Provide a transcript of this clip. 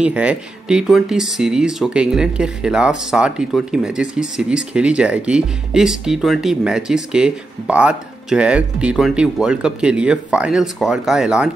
है T20 series जो कि इंग्लैंड के ख़िलाफ़ 7 T20 matches की सीरीज़ खेली जाएगी। इस T20 matches के बाद जो है T20 world cup के लिए फ़ाइनल स्क्वाड का ऐलान।